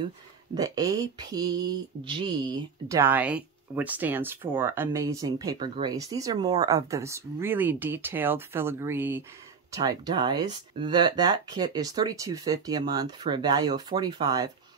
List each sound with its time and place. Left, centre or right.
0.6 s speech: centre